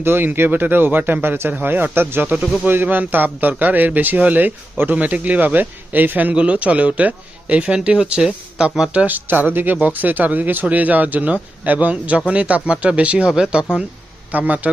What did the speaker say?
কিন্তু ইনকিউবেটরে over temperature হয়, অর্থাৎ যতটুকু পরিমাণ তাপ দরকার এর বেশি হলেই অটোমেটিকলিভাবে এই ফ্যানগুলো চলে ওঠে। এই ফ্যানটি হচ্ছে তাপমাত্রা চারদিকে বক্সে চারদিকে ছড়িয়ে যাওয়ার জন্য, এবং যখনই তাপমাত্রা বেশি হবে তখন তাপমাত্রা।